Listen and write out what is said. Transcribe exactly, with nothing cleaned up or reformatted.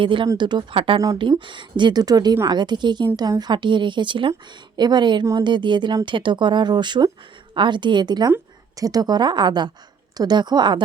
দিলাম দুটো ফাটানো ডিম, যে দুটো ডিম আগে থেকেই কিন্তু আমি ফাটিয়ে রেখেছিলাম। এবারে এর মধ্যে দিয়ে দিলাম থেতো করা রসুন আর দিয়ে দিলাম থেতো করা আদা। তো দেখো আদা।